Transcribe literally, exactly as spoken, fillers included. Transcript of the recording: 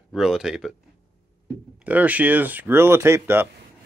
Gorilla Tape it. There she is, Gorilla taped up.